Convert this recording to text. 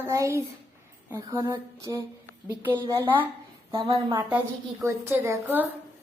Guys, এখন হচ্ছে বিকেলবেলা। আমার মাতাজি কি করছে দেখো।